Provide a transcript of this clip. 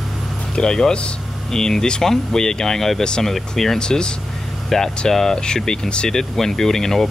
G'day guys. In this one we are going over some of the clearances that should be considered when building an oil